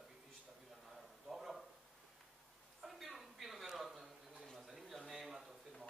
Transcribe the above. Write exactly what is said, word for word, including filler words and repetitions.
Bi išta bilo naravno dobro, ali bilo, bilo vjerojatno ljudima zanimljivo, nema to filmova.